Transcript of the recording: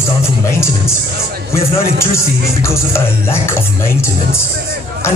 Down for maintenance. We have no electricity because of a lack of maintenance. And